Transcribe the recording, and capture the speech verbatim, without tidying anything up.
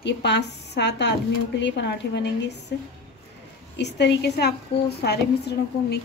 ये पाँच सात आदमियों के लिए पराठे बनेंगे इससे। इस तरीके से आपको सारे मिश्रणों को मिक्स।